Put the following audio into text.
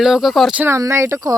വെള്ളമൊക്കെ കുറച്ച് നന്നായിട്ട്.